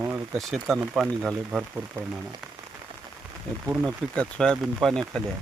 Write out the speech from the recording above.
का शेतानं पाणी झालं भरपूर प्रमाणात. हे पूर्ण पिकात सोयाबीन पाण्याखाली आहे.